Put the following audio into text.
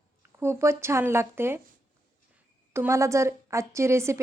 खूपच छान लागते. तुम्हाला जर आजची रेसिपी